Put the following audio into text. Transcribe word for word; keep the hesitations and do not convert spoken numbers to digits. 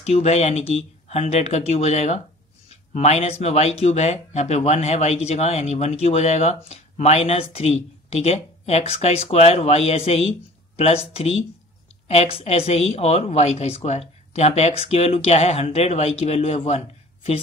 Cube है यानी कि हंड्रेड का क्यूब हो जाएगा, माइनस में वाई क्यूब है, यहाँ पे वन है वाई की जगह यानी वन क्यूब हो जाएगा, माइनस थ्री, ठीक है, एक्स का स्क्वायर वाई ऐसे ही, plus three x ऐसे ही और वाई का स्क्वायर। तो यहाँ पे एक्स की वैल्यू क्या है हंड्रेड, वाई की वैल्यू है वन। फिर।